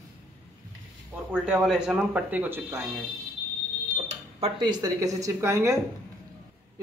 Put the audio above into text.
और उल्टे वाले हिस्से में हम पट्टी को चिपकाएंगे और पट्टी इस तरीके से चिपकाएंगे।